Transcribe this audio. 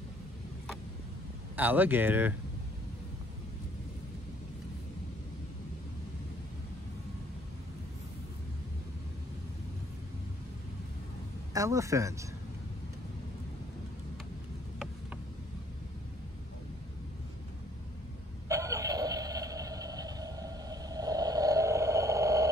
Alligator. Elephant.